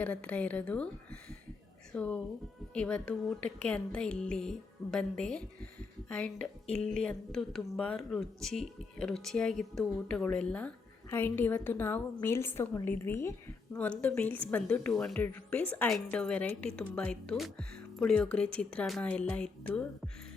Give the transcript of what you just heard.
ಹತ್ರ ಇರೋದು. ಸೊ ಇವತ್ತು ಊಟಕ್ಕೆ ಅಂತ ಇಲ್ಲಿ ಬಂದೆ. ಆ್ಯಂಡ್ ಇಲ್ಲಿ ಅಂತೂ ತುಂಬ ರುಚಿಯಾಗಿತ್ತು ಊಟಗಳೆಲ್ಲ. ಆ್ಯಂಡ್ ಇವತ್ತು ನಾವು ಮೀಲ್ಸ್ ತೊಗೊಂಡಿದ್ವಿ. ಒಂದು ಮೀಲ್ಸ್ ಬಂದು ₹200. ಆ್ಯಂಡ್ ವೆರೈಟಿ ತುಂಬ ಇತ್ತು. ಪುಳಿಯೋಗರೆ, ಚಿತ್ರಾನ್ನ ಎಲ್ಲ ಇತ್ತು.